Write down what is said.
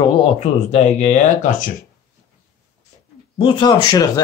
Yolu 30 dəqiqəyə qaçır. Bu tapşırıqda.